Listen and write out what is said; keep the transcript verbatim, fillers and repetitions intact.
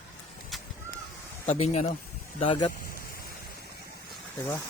Tabing ano, dagat. Diba?